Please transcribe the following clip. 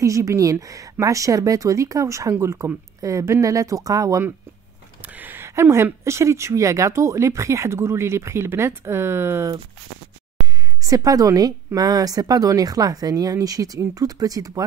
يجي بنين مع الشربات وذيك. واش حنقول لكم، بنه لا تقاوم. المهم شريت شوية gâteau. Les prix، حتقولوا لي les prix البنات، c'est pas donné، mais c'est pas donné خلاص ثاني. يعني شريت une toute petite boîte.